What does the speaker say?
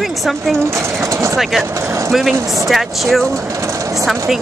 Doing something, it's like a moving statue, something.